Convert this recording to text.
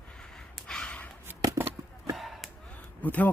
못해.